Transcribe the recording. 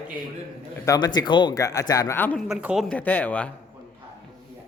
ตอนมันสิโค้งกะอาจารย์ว่า อ้าว มันโค้งแท้ๆ วะ คนผ่านโรงเรียน